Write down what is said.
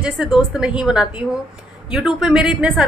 जैसे दोस्त नहीं बनाती हूँ। यूट्यूब पे मेरे इतने सारे